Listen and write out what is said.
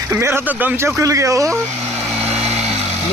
मेरा तो गमछा खुल गया हो.